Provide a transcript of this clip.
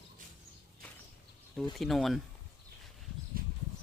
ดูที่นอน